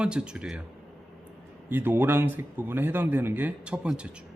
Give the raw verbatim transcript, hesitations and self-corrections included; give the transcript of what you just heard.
번째 줄이에요. 이 노란색 부분에 해당되는 게 첫 번째 줄.